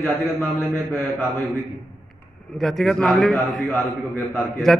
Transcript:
जातिगत मामले में कार्रवाई हुई थी। जातिगत मामले में आरोपी को गिरफ्तार किया।